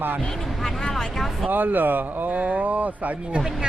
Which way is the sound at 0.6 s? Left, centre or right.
Centre.